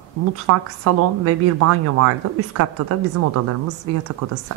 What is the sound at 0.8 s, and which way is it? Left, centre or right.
A woman's voice, right.